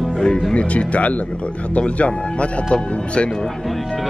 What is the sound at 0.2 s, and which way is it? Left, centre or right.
Speech, left.